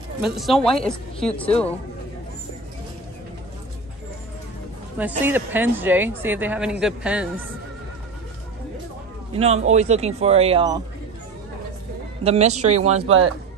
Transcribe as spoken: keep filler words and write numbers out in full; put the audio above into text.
But Snow White is cute too. Let's see the pens, Jay. See if they have any good pens. You know, I'm always looking for a, uh, the mystery ones, but